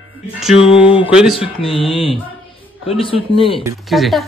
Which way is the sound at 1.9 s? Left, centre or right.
Centre.